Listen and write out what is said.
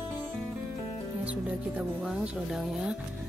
Ini sudah kita buang selodangnya.